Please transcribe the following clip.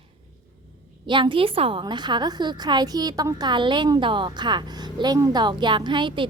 อย่างที่สองนะคะก็คือใครที่ต้องการเร่งดอกค่ะ เร่งดอกอยากให้ติด